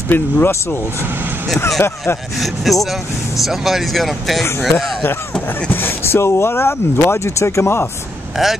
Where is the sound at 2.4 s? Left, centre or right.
Centre.